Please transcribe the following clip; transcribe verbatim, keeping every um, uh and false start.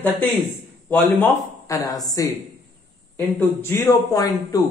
That is volume of an acid into zero point two.